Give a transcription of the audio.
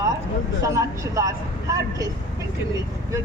Sanatçılar, herkes, hepimiz.